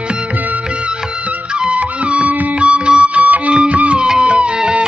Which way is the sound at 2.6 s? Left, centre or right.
Right.